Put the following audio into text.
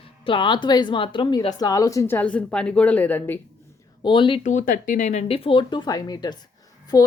Cloth wise మాత్రం మీరు అసలు ఆలోచించాల్సిన పని కూడా లేదండి. ఓన్లీ 239 అండి. 4 to 5 meters. 4.